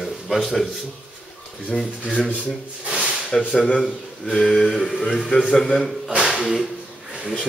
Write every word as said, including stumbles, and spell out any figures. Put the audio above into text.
Baş tacısın. Bizim pirimizsin. Hep senden, e, öğütler senden.